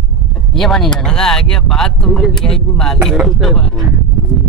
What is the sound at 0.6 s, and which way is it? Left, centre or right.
Speech, centre.